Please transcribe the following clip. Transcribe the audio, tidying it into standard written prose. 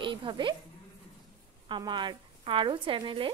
এইভাবে আমার আরও চ্যানেলে।